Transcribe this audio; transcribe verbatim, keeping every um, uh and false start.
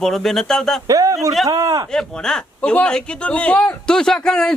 ભણો બે નતા આવતા. એ મૂર્ખા! એ ભોણા, એવું નહીં કીધું મેં. તું શોખન.